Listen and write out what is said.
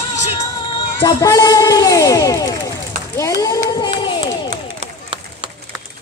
ಚಪ್ಪಾಳೆಯೊಂದಿಗೆ ಎಲ್ಲರೂ ಸೇರಿ.